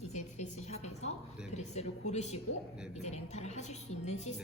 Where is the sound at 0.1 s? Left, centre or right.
Left.